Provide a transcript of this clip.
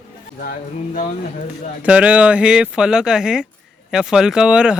तर हे फलक आहे, या फलकावर.